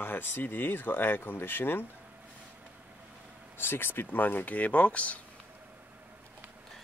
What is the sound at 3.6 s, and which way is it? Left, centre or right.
Speech, left.